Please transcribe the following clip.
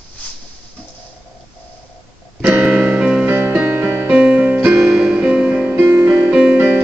(no speech)